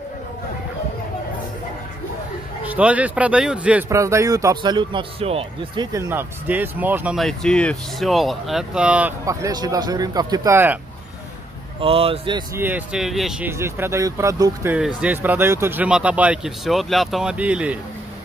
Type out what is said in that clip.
Что здесь продают? Здесь продают абсолютно все. Действительно, здесь можно найти все. Это похлеще даже рынков Китая. Здесь есть вещи, здесь продают продукты, здесь продают тут же мотобайки, все для автомобилей.